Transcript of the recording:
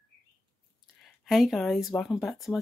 Hey guys, welcome back to my